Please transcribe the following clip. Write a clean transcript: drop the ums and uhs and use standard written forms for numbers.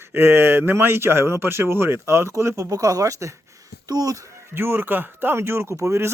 Немає тяги, воно паршиво горить. А от коли по боках, бачите, тут дюрка, там дюрку повирізав.